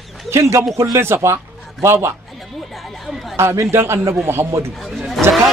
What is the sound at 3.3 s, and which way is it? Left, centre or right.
A man's voice, right.